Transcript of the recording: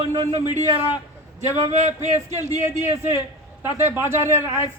অন্য অন্য মিডিয়ারা যেভাবে পে স্কেল দিয়ে দিয়েছে, তাতে বাজারের আজ।